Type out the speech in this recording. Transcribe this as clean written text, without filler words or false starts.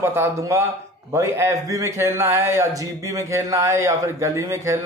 बता दूंगा भाई, FB में खेलना है या GB में खेलना है या फिर गली में खेलना।